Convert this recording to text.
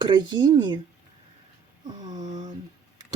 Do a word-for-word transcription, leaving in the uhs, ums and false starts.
країні.